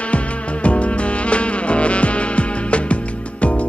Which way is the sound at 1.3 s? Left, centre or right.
Left.